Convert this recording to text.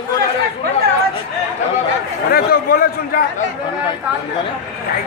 अरे तो बोले सुन जा।